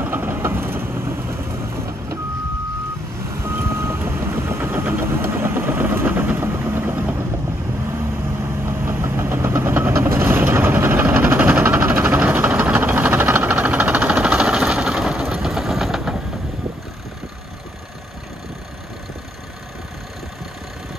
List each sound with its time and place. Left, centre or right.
0.0 s vehicle: right
3.4 s vehicle: right
8.6 s vehicle: right; by 16.2 s centre